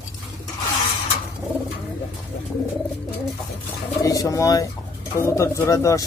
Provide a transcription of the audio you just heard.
এই সময় কবুতর জোড়া দেওয়ার।